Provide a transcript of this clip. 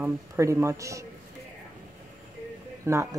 pretty much not the